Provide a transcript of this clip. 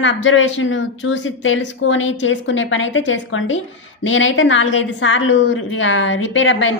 Observation చూసి తెలుసుకొని చేసుకునే పని అయితే చేసుకోండి. నేనైతే 4-5 సార్లు రిపేర్ అబ్బాయిని.